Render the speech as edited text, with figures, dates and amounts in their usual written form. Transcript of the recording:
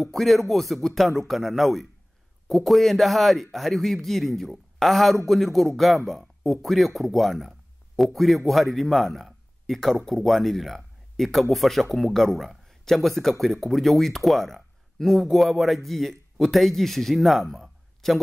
Ukwiriye rwose gutandukana nawe, kuko yenda ahari hariho ibyiringiro, ahari urwo ni rwo rugamba ukwiriye kurwana, ukwiriye guharira Imana ikarukurwanirira, ikagufasha kumugarura cyangwa se ikakwereka uburyo witwara nubwo waba waragiye utayigishije inama cyangwa.